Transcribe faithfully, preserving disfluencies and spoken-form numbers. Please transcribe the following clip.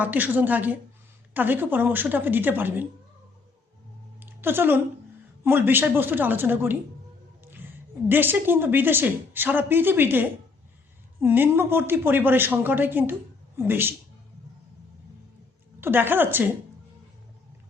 আত্মীয় স্বজন থাকে, তাদেরকে পরামর্শটা আপনি দিতে পারবেন। তো চলুন মূল বিষয়বস্তুটা আলোচনা করি। দেশে কিংবা বিদেশে সারা পৃথিবীতে নিম্নবর্তী পরিবারের সংখ্যাটাই কিন্তু বেশি। তো দেখা যাচ্ছে।